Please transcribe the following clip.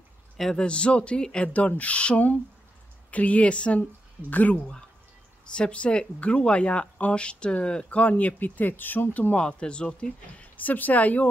Edhe Zoti e don shumë krijesën grua, sepse gruaja është ka një epitet shumë të madh te Zoti, sepse ajo.